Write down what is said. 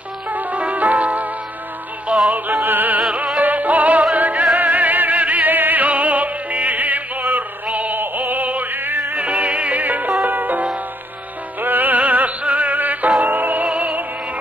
באלד וועלן פארגיין די ימים נוראים. עס וועלן קומען.